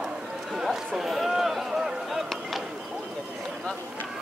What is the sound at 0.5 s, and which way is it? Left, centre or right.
Speech, centre.